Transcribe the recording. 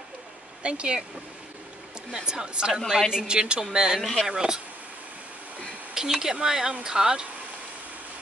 Thank you. And that's how it's done, ladies and gentlemen. Can you get my card?